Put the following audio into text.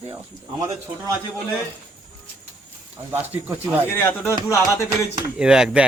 আমাদের ছোট আছে বলে আমি বাস ঠিক করছি ভাই। আজকের এতটা দূর আগাতে পেরেছি। এ দেখ দেখ।